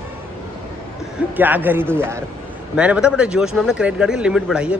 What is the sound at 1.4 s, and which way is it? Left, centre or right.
A man's voice, centre.